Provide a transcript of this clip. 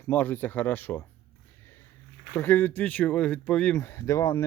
Мажуться хорошо. Трохи відповім, диван.